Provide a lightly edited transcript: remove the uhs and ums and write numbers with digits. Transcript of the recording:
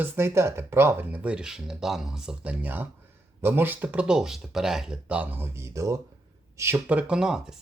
Ви знайдете правильне вирішення даного завдання, ви можете продовжити перегляд даного відео, щоб переконатися.